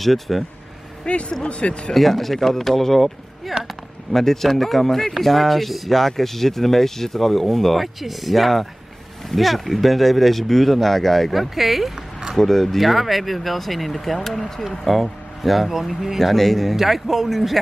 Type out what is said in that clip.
Zutphen. Beestenboel Zutphen. Ja, zet ik altijd alles op. Ja. Maar dit zijn de kammen. Oh, kijk eens, ja, watjes. Ja, ze zitten, de meeste zitten er alweer onder. Watjes, ja. Dus ik ben eens even deze buurt aan het nakijken. Oké. Voor de dieren. Ja, wij hebben wel zin in de kelder natuurlijk. Oh, ja. We wonen nu in Ja, nee. duikwoning, zeg.